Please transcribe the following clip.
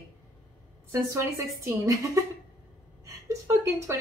Since 2016. It's fucking